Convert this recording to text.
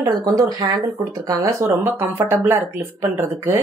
பண்றதுக்கு வந்து ஒரு ஹேண்டில் கொடுத்துருக்காங்க. ஸோ ரொம்ப கம்ஃபர்டபுளா இருக்கு லிஃப்ட் பண்றதுக்கு.